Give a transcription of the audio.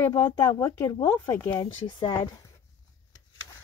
About that wicked wolf again," she said.